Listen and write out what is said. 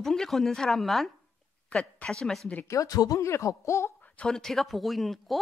좁은 길 걷는 사람만, 그러니까 다시 말씀드릴게요. 좁은 길 걷고 저는 제가 보고 있고.